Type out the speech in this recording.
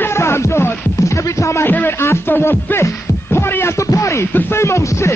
I'm yours. Every time I hear it, I throw a fit. Party after party, the same old shit.